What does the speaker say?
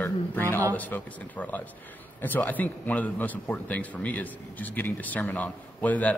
Bringing all this focus into our lives. And so I think one of the most important things for me is just getting discernment on whether that